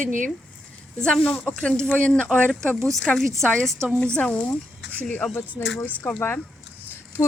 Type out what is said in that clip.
Gdyni. Za mną okręt wojenny ORP Błyskawica. Jest to muzeum w chwili obecnej wojskowe.